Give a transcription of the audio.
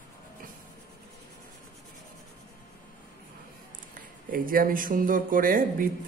এই যে আমি সুন্দর করে